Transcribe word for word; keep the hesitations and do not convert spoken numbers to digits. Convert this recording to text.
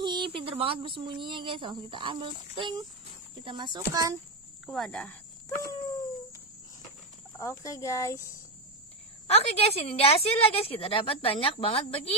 Pinter banget bersembunyinya guys. Langsung kita ambil, ting, kita masukkan ke wadah. Ting. Oke guys. Oke guys, ini dia hasilnya guys. Kita dapat banyak banget begini.